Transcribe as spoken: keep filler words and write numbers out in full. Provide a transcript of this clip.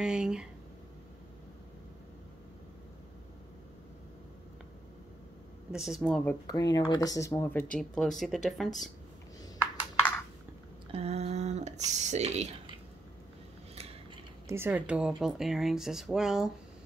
This is more of a greener, where this is more of a deep blue. See the difference? Um, let's see. These are adorable earrings as well.